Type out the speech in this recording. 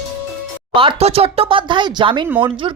পার্থ চট্টোপাধ্যায় জামিন মঞ্জুর।